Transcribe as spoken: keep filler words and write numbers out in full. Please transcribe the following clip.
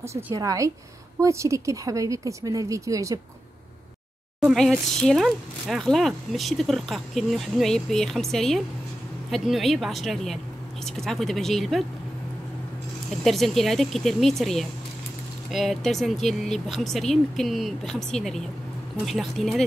تيراعي. وهادشي اللي كاين حبايبي، كنتمنى الفيديو يعجبكم. معايا هاد الشيلان غلاظ ماشي داك الرقاق، كاين واحد النوعية ب خمسة ريال، هاد النوعية ب عشرة ريال، حيت كتعرفوا دابا جاي البرد. الدرزن ديال هذا كيدير مية ريال، الدرزن ديال اللي ب خمسة ريال يمكن ب خمسين ريال. المهم حنا خدينا هذا.